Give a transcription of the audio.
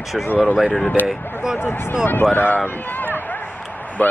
Pictures a little later today. We're going to the store. But.